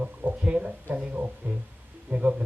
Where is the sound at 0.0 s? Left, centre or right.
Right.